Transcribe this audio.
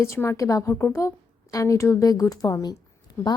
মার্কে ব্যবহার করবো and it will be good for me.